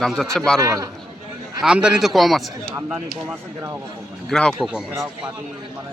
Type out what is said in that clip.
দাম চাচ্ছে 12,000। আমদানি তো কম আছে। আমদানি কম আছে, গ্রাহকও কম আছে। গ্রাহকও কম আছে। গ্রাহক পার্টি মানে।